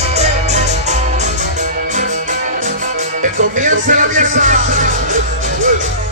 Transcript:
Que comience la fiesta.